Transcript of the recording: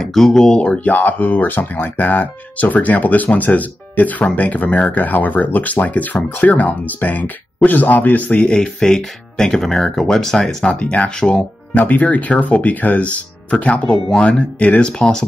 Google or Yahoo or something like that. So for example, this one says it's from Bank of America. However, it looks like it's from Clear Mountains Bank, which is obviously a fake Bank of America website. It's not the actual. Now be very careful because for Capital One, it is possible